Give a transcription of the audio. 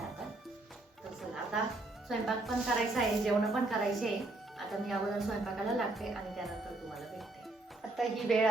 आपण. तर चला, आता स्वयंपाक पण करायचा आहे, जेवण पण करायचे आहे. आता मी अगोदर स्वयंपाकाला लागते आणि त्यानंतर तुम्हाला भेटते. आता ही वेळ.